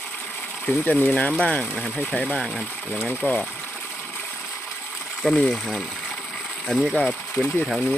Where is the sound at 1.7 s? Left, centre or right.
Centre.